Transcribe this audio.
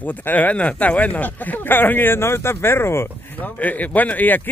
Puta, bueno, está bueno. Cabrón, y no está perro. Bueno, y aquí.